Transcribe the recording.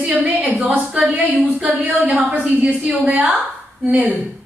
हमने एग्जॉस्ट कर लिया, यूज कर लिया और यहाँ पर सीजीएसटी हो गया निल।